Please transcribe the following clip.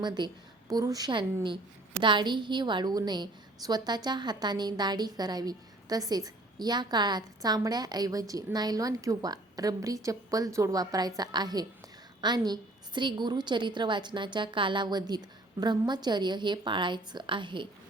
मध्ये पुरुषांनी दाढी ही वाढवू नये, स्वतःच्या हाताने दाढी करावी. तसेच या काळात चामड्याऐवजी नायलॉन किंवा रबरी चप्पल जोड वापरायचा आहे आणि श्री गुरुचरित्र वाचनाच्या कालावधीत ब्रह्मचर्य हे पाळायचं आहे.